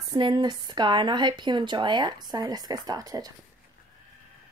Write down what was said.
In the Sky, and I hope you enjoy it. So let's get started.